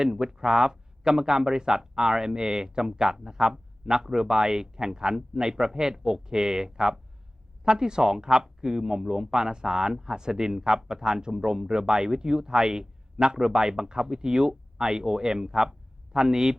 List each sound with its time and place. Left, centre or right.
0.0 s speech: right